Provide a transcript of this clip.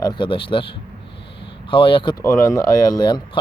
Arkadaşlar. Hava yakıt oranını ayarlayan.